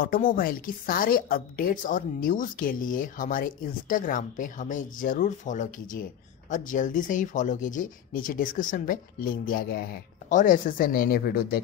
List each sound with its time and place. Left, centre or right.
0.0 s a woman's voice: left